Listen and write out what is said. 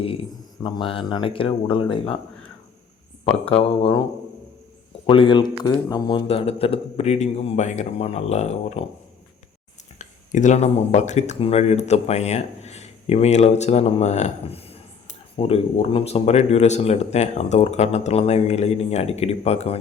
நம்ம நினைக்கிற உடல் எடையெல்லாம் பக்காவாக வரும். கோழிகளுக்கு நம்ம வந்து அடுத்தடுத்து ப்ரீடிங்கும் பயங்கரமாக நல்லா வரும். இதெல்லாம் நம்ம பக்ரீத்துக்கு முன்னாடி எடுத்த பையன். இவங்களை வச்சு தான் நம்ம ஒரு நிமிஷம் வரை டியூரேஷனில் எடுத்தேன். அந்த ஒரு காரணத்தில் தான் இவங்களையும் நீங்கள் அடிக்கடி பார்க்க வேண்டிய.